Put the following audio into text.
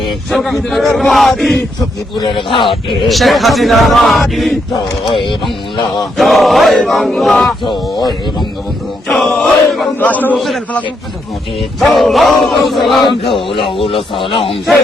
শফিপুরের মাটি, শফিপুরের ঘাটে, শেখ হাসিনার মাটি। জয় বাংলা, জয় বাংলা, জয় বঙ্গবন্ধু, জয় বঙ্গবন্ধু। মুজিব, সালাম। সালাম।